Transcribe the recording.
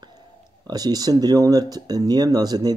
As jy sin 300 neem, dan is dit net